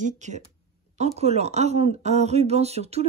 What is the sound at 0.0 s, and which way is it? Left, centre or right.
Speech, right.